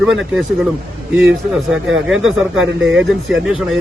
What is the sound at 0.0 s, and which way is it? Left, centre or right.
A man's voice, centre.